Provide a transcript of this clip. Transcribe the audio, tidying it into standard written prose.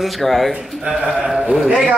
Subscribe. Hey guys.